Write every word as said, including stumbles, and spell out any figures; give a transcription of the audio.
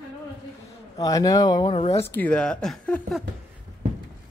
I know, I want to rescue that.